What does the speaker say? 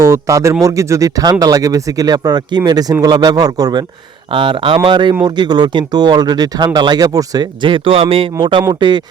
তাদের মুরগি যদি ঠান্ডা লাগে বেসিক্যালি আপনারা কি মেডিসিনগুলো ব্যবহার করবেন। আর আমার এই মুরগিগুলোর কিন্তু অলরেডি ঠান্ডা লাগা পড়ছে, যেহেতু আমি মোটামুটি